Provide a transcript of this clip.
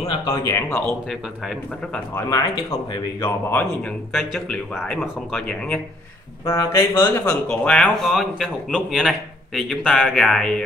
Co giãn và ôm theo cơ thể một cách rất là thoải mái chứ không hề bị gò bó như những cái chất liệu vải mà không co giãn nha. Và với cái phần cổ áo có những cái hột nút như thế này thì chúng ta gài.